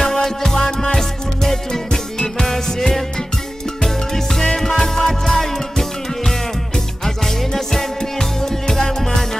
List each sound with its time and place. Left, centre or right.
0.0 s music: centre
7.5 s music: centre